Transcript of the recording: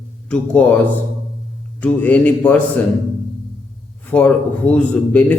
To cause to any person for whose benefit.